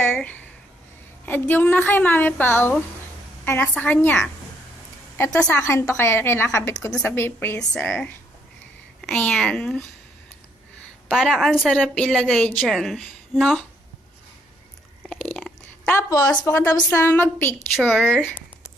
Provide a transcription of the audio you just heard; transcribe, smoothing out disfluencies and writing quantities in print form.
And yung na kay Mami Pao, ay nasa kanya. Ito sa akin to, kaya kinakabit ko to sa vape freezer. Ayan. Parang ang sarap ilagay dyan, no? Ayan. Tapos, pagkatapos na mag-picture,